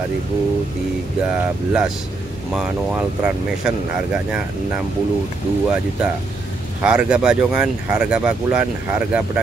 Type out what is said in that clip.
2013, manual transmission, harganya 62 juta. Harga bajongan, harga bakulan, harga pedagang.